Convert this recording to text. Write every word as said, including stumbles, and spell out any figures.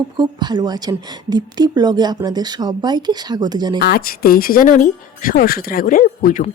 খুব খুব ভালো আছেন। দীপ্তি ব্লগে আপনাদের সবাইকে স্বাগত জানাই। আজ তেইশে জানুয়ারি সরস্বতী ঠাকুরের পুজো।